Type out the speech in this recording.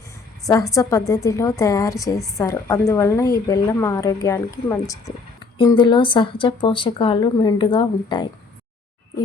సహజ పద్ధతిలో తయారు చేస్తారు. అందువలన ఈ బెల్లం ఆరోగ్యానికి మంచిది. ఇందులో సహజ పోషకాలు మెండుగా ఉంటాయి.